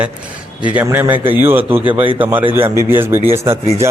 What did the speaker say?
જેમણે મેં કહ્યું હતું કે ભાઈ, તમારે જો એમબીબીએસ બીડીએસના ત્રીજા